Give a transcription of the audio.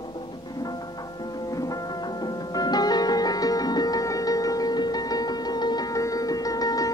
(no speech)